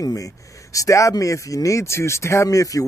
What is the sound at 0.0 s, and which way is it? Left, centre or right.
Speech, left.